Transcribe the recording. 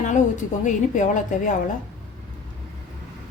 அளவு ஊற்றிக்கோங்க. இனிப்பு எவ்வளோ தேவையோ அவ்வளோ.